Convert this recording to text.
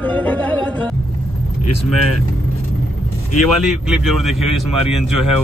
इसमें ये वाली क्लिप जरूर देखिएगा, इसमें आर्यन जो है।